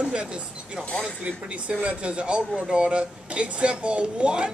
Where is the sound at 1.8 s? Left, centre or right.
Right.